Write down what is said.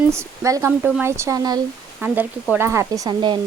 Welcome to my channel. అందరికీ కూడా happy Sunday అండి.